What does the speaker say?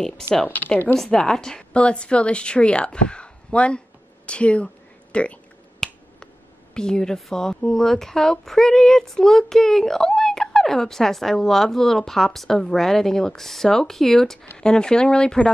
So there goes that. But let's fill this tree up. 1, 2, 3. Beautiful. Look how pretty it's looking. Oh my god, I'm obsessed. I love the little pops of red. I think it looks so cute, and I'm feeling really productive.